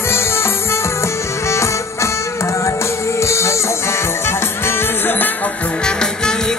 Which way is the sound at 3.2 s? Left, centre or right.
Left.